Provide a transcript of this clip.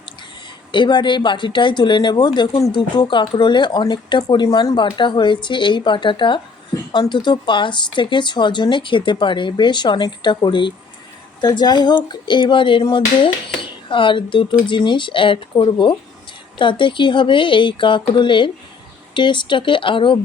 এবার এই বাটিটাই তুলে নেব। দেখুন, দুটো কাঁকরোলে অনেকটা পরিমাণ বাটা হয়েছে। এই বাটাটা অন্তত 5 থেকে 6 জনে খেতে পারে, বেশ অনেকটা করেই। তা যাই হোক, এইবার এর মধ্যে আর দুটো জিনিস অ্যাড করব। তাতে কি হবে, এই কাঁকরোলের টেস্টটাকে আরও।